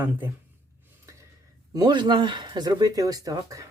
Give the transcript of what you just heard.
Можна зробити ось так.